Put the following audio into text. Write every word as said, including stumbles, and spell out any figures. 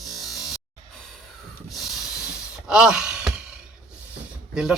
আহ, দিলটা।